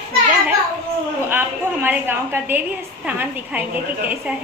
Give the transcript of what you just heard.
पूजा है, तो आपको हमारे गांव का देवी स्थान दिखाएंगे कि कैसा है।